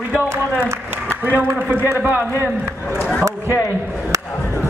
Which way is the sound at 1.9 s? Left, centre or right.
Right.